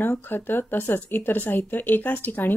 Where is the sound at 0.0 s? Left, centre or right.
Left.